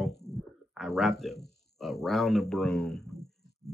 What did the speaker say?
I wrapped it around the broom.